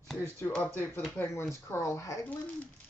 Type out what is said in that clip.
Series 2 update for the Penguins, Carl Hagelin.